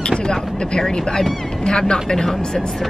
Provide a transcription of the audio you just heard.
Took out the parody, but I have not been home since 3.